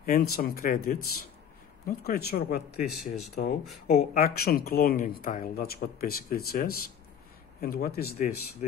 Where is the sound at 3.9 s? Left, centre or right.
Left.